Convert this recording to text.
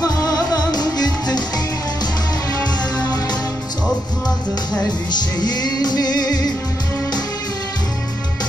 Gitti. Topladı her şeyini.